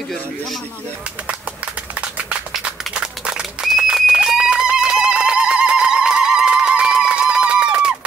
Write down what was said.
Görünüyor.